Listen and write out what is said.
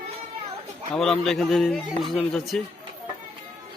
আবার আমরা এখান থেকে নিচে নেমে যাচ্ছি।